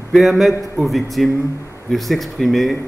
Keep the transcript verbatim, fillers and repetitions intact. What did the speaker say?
Permettre aux victimes de s'exprimer.